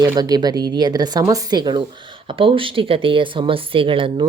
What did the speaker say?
ಬಗ್ಗೆ ಬರೀರಿ. ಅದರ ಸಮಸ್ಯೆಗಳು, ಅಪೌಷ್ಟಿಕತೆಯ ಸಮಸ್ಯೆಗಳನ್ನು.